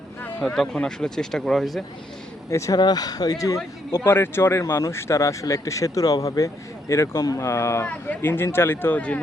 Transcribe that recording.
তখন আসলে চেষ্টা করা হয়েছে। এছাড়া এই যে ওপারের চরের মানুষ, তারা আসলে একটা সেতুর অভাবে এরকম ইঞ্জিন চালিত যে।